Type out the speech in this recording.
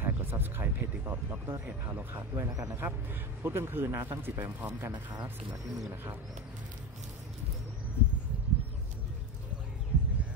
ร์กด Subscribe เพจ TikTok ดรเทพาโลคะด้วยแล้วกันนะครับพุธกลางคืนนะตั้งจิตไปพร้อมๆกันนะครับสิ่งที่มือนะครับ